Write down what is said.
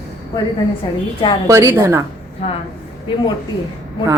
परिधानी साडी ही 4000. परिधना. हा, ही मोठी आहे. मोठी.